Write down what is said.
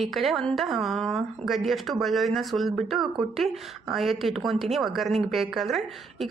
ಈ ಕಡೆ ಒಂದು ಗಡ್ಡಿಯಷ್ಟು ಬೆಳ್ಳುಳ್ಳಿನ ಸುಲಿದ್ಬಿಟ್ಟು ಕುಟ್ಟಿ ಎತ್ತಿ ಇಟ್ಕೊತೀನಿ ಒಗ್ಗರಣೆಗೆ ಬೇಕಾದರೆ. ಈಗ.